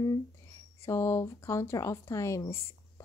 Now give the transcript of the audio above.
So counter of times.